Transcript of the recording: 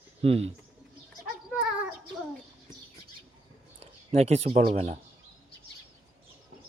হুম। না, কিছু বলবে না।